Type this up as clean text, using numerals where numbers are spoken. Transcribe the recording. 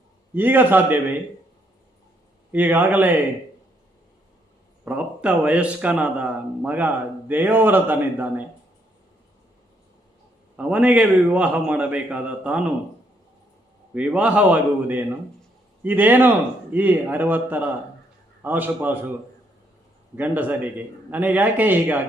ಈಗ ಸಾಧ್ಯವೇ? ಈಗಾಗಲೇ ಪ್ರಾಪ್ತ ವಯಸ್ಕನಾದ ಮಗ ದೇವವ್ರತನಿದ್ದಾನೆ. ಅವನಿಗೆ ವಿವಾಹ ಮಾಡಬೇಕಾದ ತಾನು ವಿವಾಹವಾಗುವುದೇನು? ಇದೇನು ಈ 60ರ ಆಸುಪಾಸು ಗಂಡಸರಿಗೆ? ನನಗ್ಯಾಕೆ ಹೀಗಾಗ್ತದೆ?